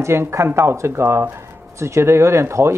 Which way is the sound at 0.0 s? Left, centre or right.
Right.